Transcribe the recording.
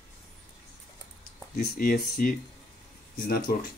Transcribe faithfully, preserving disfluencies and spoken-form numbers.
This E S C is not working.